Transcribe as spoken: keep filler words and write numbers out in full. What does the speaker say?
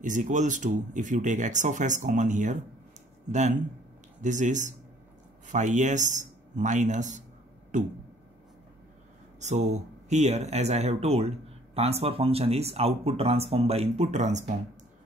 Is equals to, if you take x of s common here, then this is phi s minus two. So here, as I have told, transfer function is output transform by input transform.